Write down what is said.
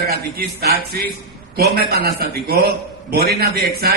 Εργατικής τάξης, κόμμα επαναστατικό, μπορεί να διεξάγει.